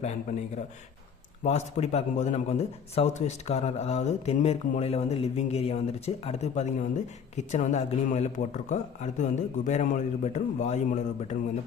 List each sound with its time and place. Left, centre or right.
0.0 s a man's voice: left